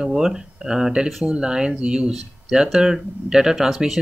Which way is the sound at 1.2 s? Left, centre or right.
Centre.